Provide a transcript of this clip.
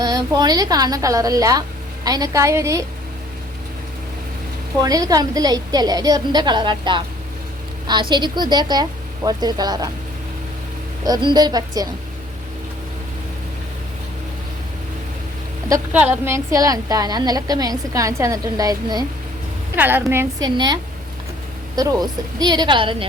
ഫോണിൽ കാണുന്ന കളറല്ല, അതിനൊക്കെ ഒരു ഫോണിൽ കാണുമ്പോൾ ലൈറ്റ് അല്ലേ, ഒരു എറിന്റെ കളറാട്ടാ. ആ ശരിക്കും ഇതൊക്കെ പോലത്തെ ഒരു കളറാണ്, എറിന്റെ ഒരു പച്ചയാണ്. അതൊക്കെ കളർ മാക്സികളാണ് കേട്ടോ. ഞാൻ ഇന്നലൊക്കെ മാക്സി കാണിച്ചു തന്നിട്ടുണ്ടായിരുന്നു. കളർ മാക്സി തന്നെ. ഇത് റോസ്, ഇത് ഈ ഒരു കളർ തന്നെ.